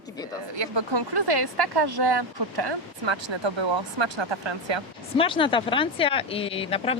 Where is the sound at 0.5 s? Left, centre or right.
Right.